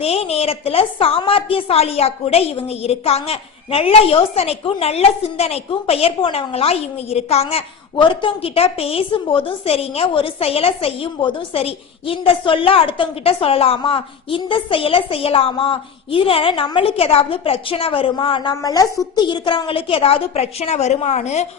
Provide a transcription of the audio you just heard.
நேரத்துல சாமர்த்தியசாலியா கூட இவங்க இருக்காங்க. நல்ல யோசனைக்கும் நல்ல சிந்தனைக்கும் பெயர் போனவங்களா இவங்க இருக்காங்க. ஒருத்தவங்க கிட்ட பேசும் போதும் சரிங்க, ஒரு செயலை செய்யும் போதும் சரி, இந்த சொல்ல அடுத்தவங்க கிட்ட சொல்லலாமா, இந்த செயலை செய்யலாமா, இதுல நம்மளுக்கு ஏதாவது பிரச்சனை வருமா, நம்மள சுத்தி இருக்கிறவங்களுக்கு ஏதாவது பிரச்சனை வருமானு.